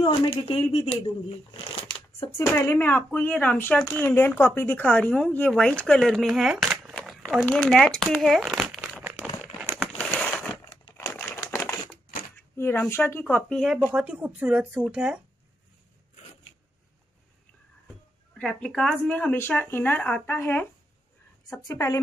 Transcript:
और मैं डिटेल भी दे दूंगी। सबसे पहले मैं आपको ये रामशाह की इंडियन कॉपी दिखा रही हूँ। ये वाइट कलर में है और ये नेट पे है। ये रामशाह की कॉपी है, बहुत ही खूबसूरत सूट है। रेप्लिकाज में हमेशा इनर आता है। सबसे पहले।